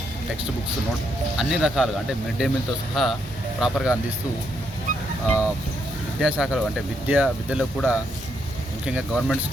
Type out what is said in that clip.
Text books, note అన్ని రకాలుగా, అంటే మిడ్ డే మీల్తో సహా ప్రాపర్గా అందిస్తూ విద్యాశాఖలో అంటే విద్యలో కూడా ముఖ్యంగా గవర్నమెంట్.